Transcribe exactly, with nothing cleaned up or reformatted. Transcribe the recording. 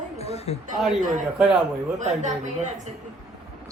સારી હોય કે ખરાબ હોય, બતાવી દે.